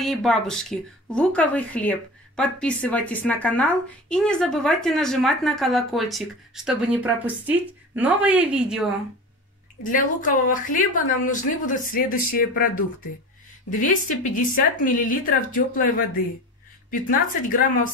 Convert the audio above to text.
Бабушки луковый хлеб. Подписывайтесь на канал и не забывайте нажимать на колокольчик, чтобы не пропустить новое видео. Для лукового хлеба нам нужны будут следующие продукты. 250 мл теплой воды, 15 граммов.